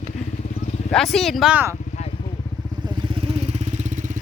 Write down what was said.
เอาซีนบ่ ถ่ายคู่